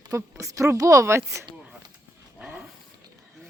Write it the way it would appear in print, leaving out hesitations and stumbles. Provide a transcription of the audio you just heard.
Spróbować.